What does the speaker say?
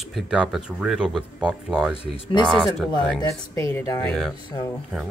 Picked up, it's riddled with botflies, these And this isn't blood, things. That's betadine. Yeah. So.